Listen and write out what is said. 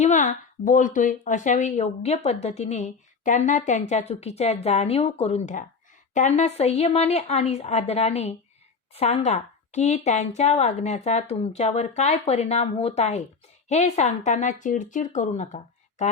किंवा बोलतोय, अशावेळी योग्य पद्धतीने त्यांना त्यांच्या चुकीच्या जाणीव करून द्या. त्यांना संयमाने आणि आदराने सांगा की त्यांच्या वागण्याचा तुमच्यावर काय परिणाम होत आहे. हे सांगताना चिडचिड करू नका.